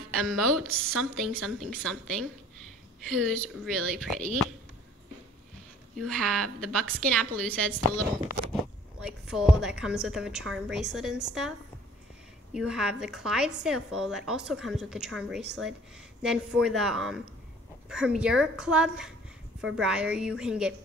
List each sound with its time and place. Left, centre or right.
0.1 s a woman's voice: centre
0.7 s a woman's voice: right
1.1 s a woman's voice: centre
5.9 s a woman's voice: centre
9.0 s a woman's voice: centre
12.5 s a woman's voice: centre